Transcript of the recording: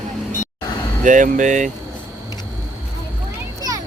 Jay Ambe.